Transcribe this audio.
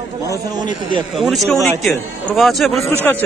Bunisini 12 deyapman. 13 ga 12. Urg'ochi, bunisi qo'chqorcha.